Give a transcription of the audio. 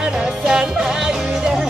離さないで。